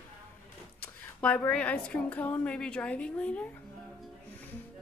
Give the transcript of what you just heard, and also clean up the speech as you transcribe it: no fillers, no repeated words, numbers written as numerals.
Library ice cream cone, maybe driving later?